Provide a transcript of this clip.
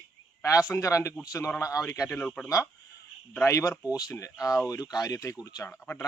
Passenger and goods എന്ന് പറയുന്ന ആ ഒരു കാറ്റഗറിയിൽ ഉൾപ്പെടുന്ന ഡ്രൈവർ പോസ്റ്റിന്റെ ആ ഒരു കാര്യത്തെക്കുറിച്ചാണ്. അപ്പോൾ.